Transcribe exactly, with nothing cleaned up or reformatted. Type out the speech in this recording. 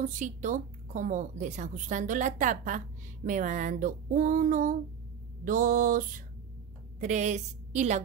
Como desajustando la tapa, me va dando uno, dos, tres y la